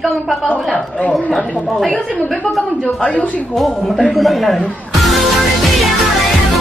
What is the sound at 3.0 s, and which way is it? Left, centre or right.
Speech, left.